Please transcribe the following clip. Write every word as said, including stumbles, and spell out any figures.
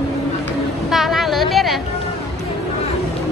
តឡើងលើទៀតហ៎។